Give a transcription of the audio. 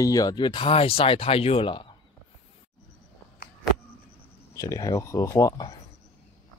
呀，这太晒太热了。这里还有荷花。